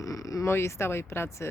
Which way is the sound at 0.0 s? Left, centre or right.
Left.